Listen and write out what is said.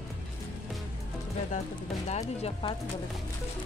Deixa eu ver a data de validade, dia 4, vou levar.